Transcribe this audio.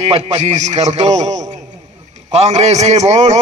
25 कर दो। कांग्रेस के वोट।